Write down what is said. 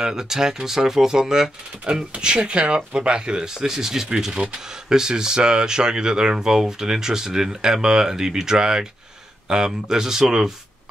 tech and so forth on there. And check out the back of this. This is just beautiful. This is showing you that they're involved and interested in Emma and EBDrag. There's a sort of...